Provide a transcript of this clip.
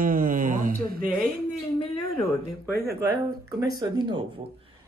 Ontem eu dei e ele melhorou. Depois agora começou de novo.